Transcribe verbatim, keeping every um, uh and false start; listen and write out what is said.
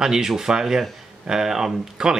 Unusual failure. Uh, I'm kind of